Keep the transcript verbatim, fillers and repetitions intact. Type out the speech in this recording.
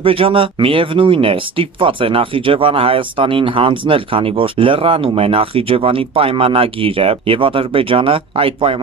Ադրբեջանը միևնույն է, ստիպված է Նախիջևանը Հայաստանին հանձնել, քանի որ լրանում է Նախիջևանի պայմանագիրը եւ Ադրբեջանը այդ։